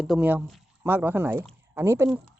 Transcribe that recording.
เป็นตัวเมีย มากน้อยแค่ไหน อันนี้เป็น